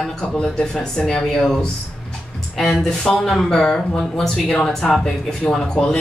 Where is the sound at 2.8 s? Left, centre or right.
Centre.